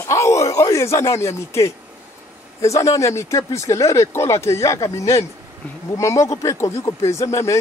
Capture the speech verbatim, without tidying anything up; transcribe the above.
Awa oyo eza nani ya mike, eza nani ya mike, puisque l'heure ekolaka eyaka minene, mbuma moko mpe ekoki kopese même.